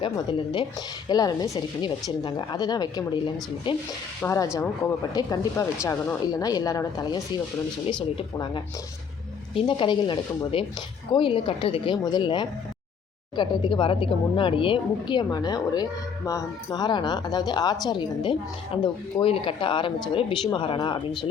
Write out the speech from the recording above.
முதல்லேருந்தே எல்லாருமே சரி பண்ணி வச்சுருந்தாங்க. அதை தான் வைக்க முடியலன்னு சொல்லிட்டு மகாராஜாவும் கோவப்பட்டு கண்டிப்பாக வச்சாகணும், இல்லைனா எல்லாரோட தலையும் சீவப்படும்னு சொல்லிட்டு போனாங்க. இந்த கதைகள் நடக்கும்போது கோயிலில் கட்டுறதுக்கு முதல்ல கட்டுறதுக்கு வரத்துக்கு முன்னாடியே முக்கியமான ஒரு மகாராணா, அதாவது ஆச்சாரி வந்து அந்த கோயில் கட்ட ஆரம்பித்தவர் பிஷு மகாராணா அப்படின்னு சொல்லி.